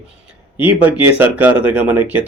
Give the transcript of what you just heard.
ಈ ಬಗ್ಗೆ ಸರ್ಕಾರದ ಗಮನಕ್ಕೆ.